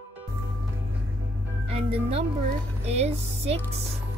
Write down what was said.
And the number is 6.